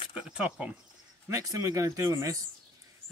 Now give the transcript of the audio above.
Put the top on. Next thing we're going to do on this